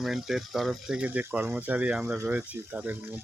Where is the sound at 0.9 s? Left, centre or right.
Centre.